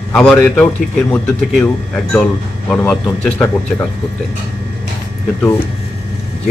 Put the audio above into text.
আবার এটাও ঠিক, এর মধ্যে থেকেও একদল গণমাধ্যম চেষ্টা করছে কাজ করতে, কিন্তু।